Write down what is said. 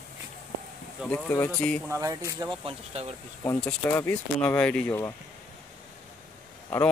দেখতে পাচ্ছি। পুনা ভ্যারাইটিস জবা 50 টাকা করে পিস। 50 টাকা পিস পুনা ভ্যারাইটি জবা। আরও।